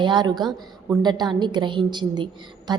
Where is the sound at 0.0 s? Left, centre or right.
Centre.